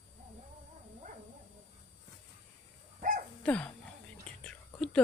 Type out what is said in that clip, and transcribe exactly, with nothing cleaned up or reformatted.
Da, mami, dragă, da.